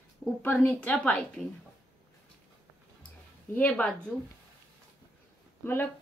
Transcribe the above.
ऊपर नीचे पाइपिंग। ये बाजू, मतलब।